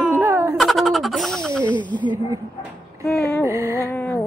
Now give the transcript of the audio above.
So big.